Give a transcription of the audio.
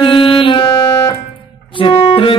चित्र।